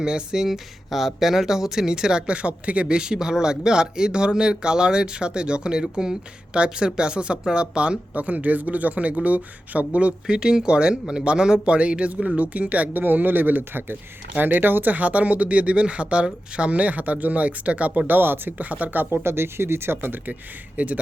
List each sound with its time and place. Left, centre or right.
0.0 s speech: centre
0.4 s speech: centre; by 7.9 s right
8.1 s speech: right
10.2 s speech: right
13.0 s speech: right
18.1 s speech: right
18.5 s speech: right
19.1 s speech: right
20.7 s speech: right